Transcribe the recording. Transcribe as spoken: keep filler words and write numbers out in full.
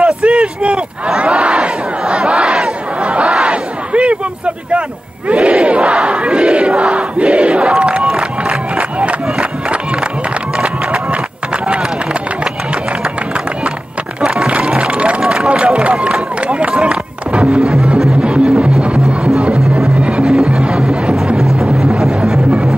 Racismo! Abaixo! Abaixo! Abaixo! Viva o moçambicano! Viva! Viva! Viva!